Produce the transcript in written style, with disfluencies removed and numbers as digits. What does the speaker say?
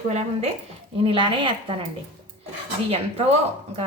ఉంది, నేను ఇలానే వేస్తానండి. ఇది ఎంతో.